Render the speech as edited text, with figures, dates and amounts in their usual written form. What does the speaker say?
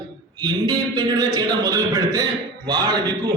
Independent గా చేయడం మొదలు పెడితే వాళ్ళు మీకు.